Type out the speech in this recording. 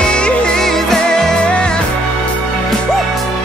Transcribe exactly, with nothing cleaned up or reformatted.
Easy.